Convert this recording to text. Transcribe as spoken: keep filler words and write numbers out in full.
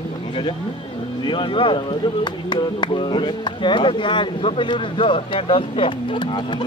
હું કે છે? છે ને ત્યાં જો પેલી જો ત્યાં ડગ છે. હા.